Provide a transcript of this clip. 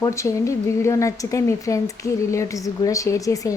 చేయండి. వీడియో నచ్చితే మీ ఫ్రెండ్స్కి, రిలేటివ్స్కి కూడా షేర్ చేసేయండి.